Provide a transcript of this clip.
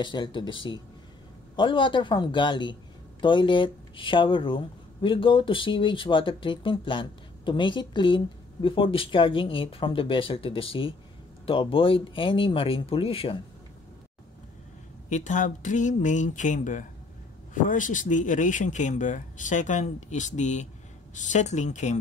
Vessel to the sea. All water from galley, toilet, shower room will go to sewage water treatment plant to make it clean before discharging it from the vessel to the sea to avoid any marine pollution. It have three main chamber. First is the aeration chamber, second is the settling chamber.